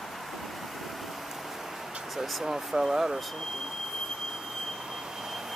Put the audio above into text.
It's like someone fell out or something.